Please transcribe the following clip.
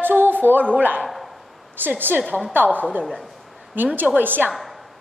诸佛如来是志同道合的人，您就会像。